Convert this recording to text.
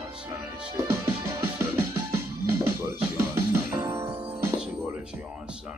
Sigolo.